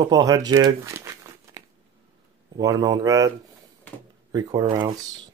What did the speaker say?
Football head jig, watermelon red, 3/4 ounce.